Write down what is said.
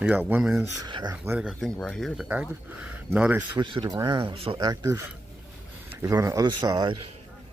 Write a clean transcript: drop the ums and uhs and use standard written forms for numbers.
You got women's athletic, I think, right here. The active. No, they switched it around. So active is on the other side.